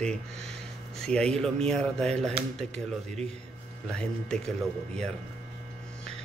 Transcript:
Si ahí lo mierda es la gente que lo dirige, la gente que lo gobierna.